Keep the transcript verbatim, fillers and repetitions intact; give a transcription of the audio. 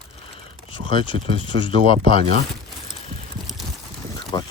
Słuchajcie, to jest coś do łapania. Chyba.